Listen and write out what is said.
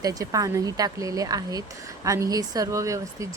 त्याचे पानंही टाकलेले आहेत आणि हे सर्व व्यवस्थित.